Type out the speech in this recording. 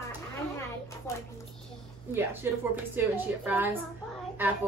I had 4-piece too. Yeah, she had a 4-piece too, and she had fries, apple.